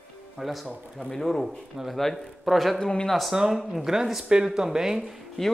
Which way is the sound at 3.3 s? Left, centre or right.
Centre.